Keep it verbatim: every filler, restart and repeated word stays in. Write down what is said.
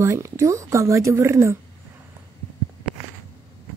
Banyak juga baju berenang.